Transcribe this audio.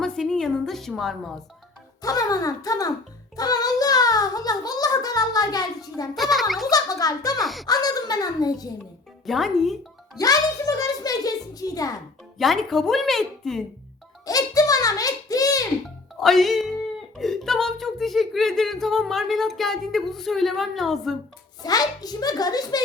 Ama senin yanında şımarmaz. Tamam anam tamam. Tamam Allah Allah vallahi Allah geldi Çiğdem. Tamam ana uzatma gari tamam. Anladım ben anlayacağımı. Yani? Yani işime karışmayacaksın Çiğdem. Yani kabul mü ettin? Ettim anam ettim. Ay tamam, çok teşekkür ederim. Tamam, marmelat geldiğinde bunu söylemem lazım. Sen işime karışma.